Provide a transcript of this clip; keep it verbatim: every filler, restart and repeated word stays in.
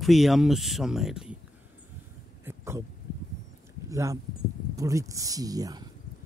Qui a Mussomeli, ecco la pulizia.